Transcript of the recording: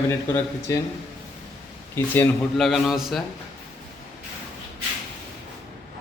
Cabinet করা kitchen, kitchen hood লাগানো আছে।